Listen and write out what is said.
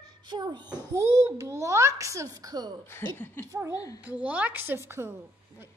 For whole blocks of code. For whole blocks of code.